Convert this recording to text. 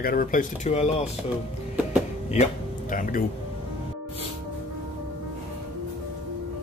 I got to replace the two I lost, so yep, time to go.